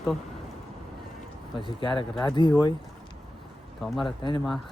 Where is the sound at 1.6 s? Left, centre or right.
Centre.